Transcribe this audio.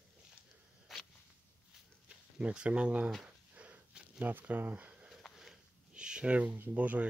Maksymalna dawka siewu zboża.